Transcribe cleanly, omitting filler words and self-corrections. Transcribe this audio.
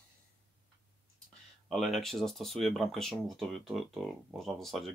Ale jak się zastosuje bramkę szumów, to można w zasadzie